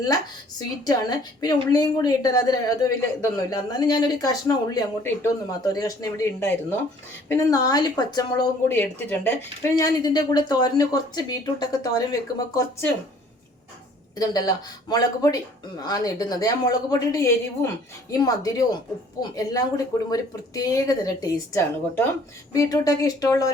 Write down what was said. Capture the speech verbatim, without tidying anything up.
സ്വീറ്റാണ്. പിന്നെ ഉള്ളിയും കൂടി ഇട്ടാൽ അത് അത് വലിയ ഇതൊന്നുമില്ല. എന്നാലും ഞാനൊരു കഷ്ണം ഉള്ളി അങ്ങോട്ട് ഇട്ടെന്ന് മാത്രം. ഒരു കഷ്ണം ഇവിടെ ഉണ്ടായിരുന്നു. പിന്നെ നാല് പച്ചമുളകും കൂടി എടുത്തിട്ടുണ്ട്. പിന്നെ ഞാൻ ഇതിന്റെ കൂടെ തോരന് കുറച്ച് ബീട്രൂട്ടൊക്കെ തോരൻ വെക്കുമ്പോൾ കുറച്ച് ഇതുണ്ടല്ലോ, മുളക് പൊടി ആണ് ഇടുന്നത്. ആ മുളക് പൊടിയുടെ എരിവും ഈ മധുരവും ഉപ്പും എല്ലാം കൂടി കൂടുമ്പോൾ ഒരു പ്രത്യേകതരം ടേസ്റ്റാണ് കേട്ടോ. ബീട്രൂട്ടൊക്കെ ഇഷ്ടമുള്ളവർ.